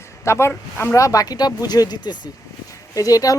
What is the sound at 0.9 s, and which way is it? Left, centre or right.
Speech, left.